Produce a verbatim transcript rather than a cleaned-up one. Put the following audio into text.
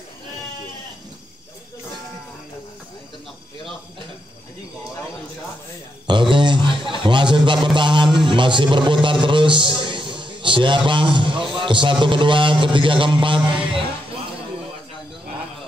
Oke, masih tetap bertahan, masih berputar terus. Siapa? Ke satu, kedua, ketiga, keempat.